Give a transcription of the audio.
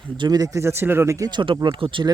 জমি দেখতে যাচ্ছিলেন অনেকেই, ছোট প্লট খুঁজছিলেন।